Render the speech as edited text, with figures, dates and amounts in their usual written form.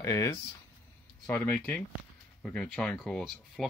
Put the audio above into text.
Is cider making. We're going to try and cause